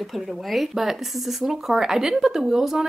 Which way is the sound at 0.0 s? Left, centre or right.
Centre.